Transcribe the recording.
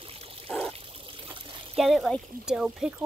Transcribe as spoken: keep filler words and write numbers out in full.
Get it like dill pickle?